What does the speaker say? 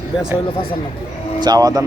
বেচা হলো 95। চাওয়া দাম।